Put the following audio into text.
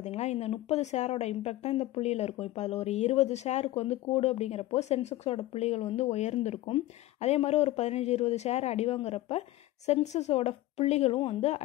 பார்த்தீங்களா, இந்த 30 ஷேரோட இம்பேக்ட் தான் இந்த புள்ளியில் இருக்கும். இப்போ அதில் ஒரு 20 ஷேருக்கு வந்து கூடு அப்படிங்கிறப்போ சென்செக்ஸோட புள்ளிகள் வந்து உயர்ந்திருக்கும். அதே மாதிரி ஒரு 15-20 ஷேர் அடி வாங்குறப்ப சென்செக்ஸோட புள்ளிகளும் வந்து